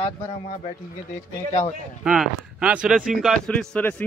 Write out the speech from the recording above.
रात भर हम वहाँ बैठेंगे, देखते हैं क्या होता है। हाँ हाँ, सुरेश सिंह का, सुरेश सिंह।